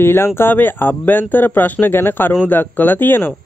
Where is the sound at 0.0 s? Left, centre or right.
Left.